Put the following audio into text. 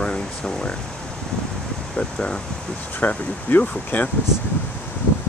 Running somewhere. But this traffic, beautiful campus.